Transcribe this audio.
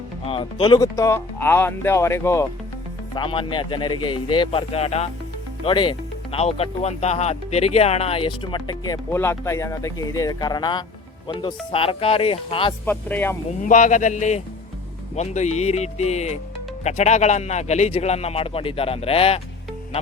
ತೊಲಗುತ್ತೋ ಆ ಅಂದವರೆಗೂ ಸಾಮಾನ್ಯ ಜನರಿಗೆ ಇದೇ ಪರದಾಟ. ನೋಡಿ, ನಾವು ಕಟ್ಟುವಂತಹ ತೆರಿಗೆ ಹಣ ಎಷ್ಟು ಮಟ್ಟಕ್ಕೆ ಪೋಲಾಗ್ತಾ ಇದೆ ಅನ್ನೋದಕ್ಕೆ ಇದೇ ಕಾರಣ. ಒಂದು ಸರ್ಕಾರಿ ಆಸ್ಪತ್ರೆಯ ಮುಂಭಾಗದಲ್ಲಿ ಒಂದು ಈ ರೀತಿ ಕಚಡಗಳನ್ನು, ಗಲೀಜುಗಳನ್ನು ಮಾಡ್ಕೊಂಡಿದ್ದಾರೆ ಅಂದರೆ.